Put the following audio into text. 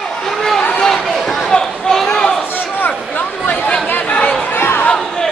Short. The only way you can get it is.